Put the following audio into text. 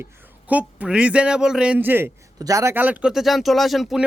খুব রিজনেবল রেঞ্জে। তো যারা কালেক্ট করতে চান চলে আসেন।